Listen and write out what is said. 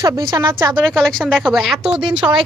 সব বিছানার চাদরের কালেকশন দেখাবো। এতদিন সবাই।